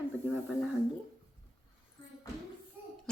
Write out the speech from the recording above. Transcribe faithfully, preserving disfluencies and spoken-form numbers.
गणपती बाप्पाला हगी.